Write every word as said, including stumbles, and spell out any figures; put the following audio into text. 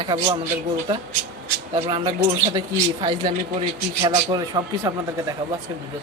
দেখাবো আমাদের গরুটা। তারপর আমরা গরুর সাথে কি ফাইজলামি করে, কি খেলা করে, সব কিছু আপনাদেরকে দেখাবো আজকের ভিডিও।